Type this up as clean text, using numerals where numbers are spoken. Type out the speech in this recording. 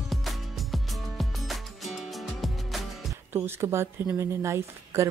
तो उसके बाद फिर मैंने नाइफ़ गर्म।